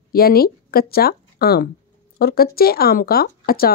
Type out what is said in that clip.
यानी कच्चा आम। और कच्चे आम का अचार।